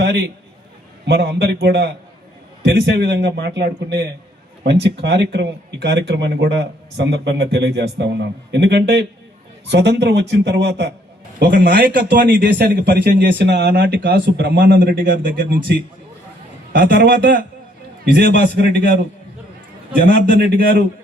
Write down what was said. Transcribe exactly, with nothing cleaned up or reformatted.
ఒకసారి మనం అందరికి కూడా తెలిసే విధంగా మాట్లాడుకునే మంచి కార్యక్రమం ఈ కార్యక్రమాన్ని కూడా సందర్భంగా తెలియజేస్తా ఉన్నాను. ఎందుకంటే స్వతంత్రం వచ్చిన తర్వాత ఒక నాయకత్వాన్ని ఈ దేశానికి పరిచయం చేసిన ఆనాటి కాసు బ్రహ్మానంద రెడ్డి గారి దగ్గర నుంచి, ఆ తర్వాత విజయభాస్కర్ రెడ్డి గారు, జనార్దన్ రెడ్డి గారు.